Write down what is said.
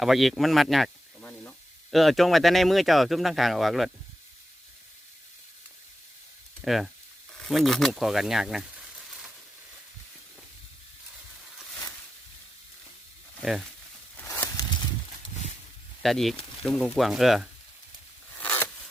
เอาไปอีกมันมัดยาก ประมาณนี้เนาะ เออจงไว้แต่ในมือเจ้าซุ่มทั้งข้างเอาออกเลย เออ มันอยู่หูบเข้ากันยากนะ เออ ตัดอีกซุ่มกว้างๆเออ